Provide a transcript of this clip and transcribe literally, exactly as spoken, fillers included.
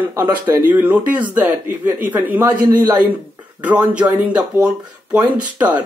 Understand, you will notice that if, if an imaginary line drawn joining the point star.